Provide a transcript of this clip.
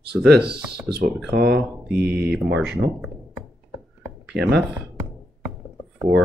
So this is what we call the marginal PMF for